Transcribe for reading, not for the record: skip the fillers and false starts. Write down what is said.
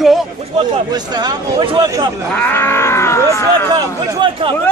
Which World Cup? Which World Cup? Which World Cup? Which World Cup?